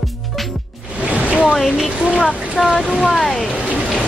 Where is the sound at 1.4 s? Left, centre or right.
Centre.